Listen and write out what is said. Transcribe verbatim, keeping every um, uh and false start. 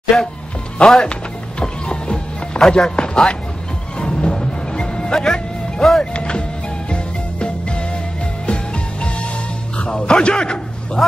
Jack. Hi. Hi, Jack. Hi. Hi, Jack. Hi. Hi, Jack.